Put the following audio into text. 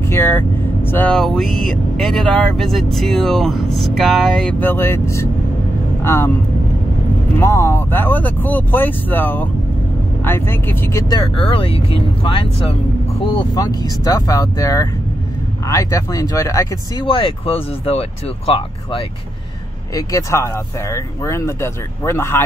Here. So we ended our visit to SkyVillage Mall. That was a cool place though. I think if you get there early, you can find some cool, funky stuff out there. I definitely enjoyed it. I could see why it closes though at 2 o'clock. Like, it gets hot out there. We're in the desert. We're in the high